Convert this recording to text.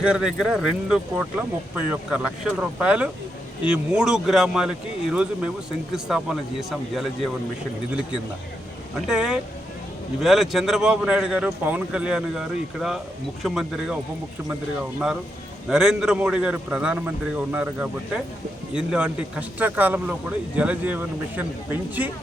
దగ్గర దగ్గర 2,31,00,000 రూపాయలు ఈ 3 గ్రామాలకి ఈరోజు మేము శంకుస్థాపన చేసాం జలజీవన్ మిషన్ నిధుల కింద. అంటే ఈవేళ చంద్రబాబు నాయుడు గారు, పవన్ కళ్యాణ్ గారు ఇక్కడ ముఖ్యమంత్రిగా, ఉప ముఖ్యమంత్రిగా ఉన్నారు. నరేంద్ర మోడీ గారు ప్రధానమంత్రిగా ఉన్నారు. కాబట్టి ఇలాంటి కష్టకాలంలో కూడా ఈ జలజీవన్ మిషన్ పెంచి.